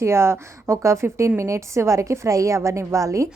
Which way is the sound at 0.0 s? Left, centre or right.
Right.